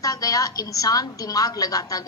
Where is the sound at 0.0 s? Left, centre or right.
Left.